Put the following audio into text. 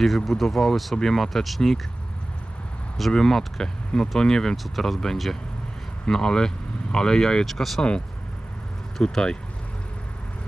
Wybudowały sobie matecznik, żeby matkę. No to nie wiem, co teraz będzie. No ale jajeczka są tutaj.